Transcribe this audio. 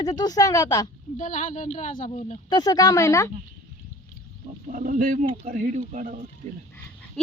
तूच सांग आता. दल हालन राजा बोल. तसं काम आहे ना. पप्पाला लय मोकार हिडीव काढावं लागते.